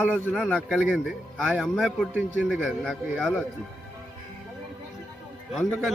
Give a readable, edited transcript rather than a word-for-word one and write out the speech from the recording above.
ఆలోచన నాకు కలిగింది. ఆ అమ్మాయి పుట్టించింది కదా నాకు ఈ ఆలోచన. అందుకని.